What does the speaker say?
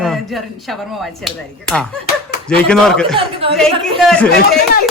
ജെറിൻ ഷവർമ വാങ്ങിച്ചതായിരിക്കും. ആ, ജയിക്കുന്നവർക്ക്. ജയിക്കുന്നവർക്ക്.